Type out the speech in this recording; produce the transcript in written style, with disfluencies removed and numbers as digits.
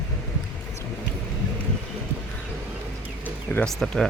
রাস্তাটা।